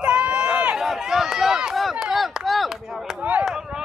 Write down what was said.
Go, go, go, go, go!